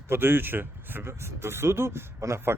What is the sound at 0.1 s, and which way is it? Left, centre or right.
Speech, right.